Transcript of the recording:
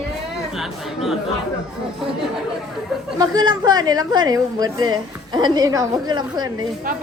มาคือลำเพลินนี่ลำเพลินนี่อุ้มเบิดเลยอันนี้น้องมาคือลำเพลินนี่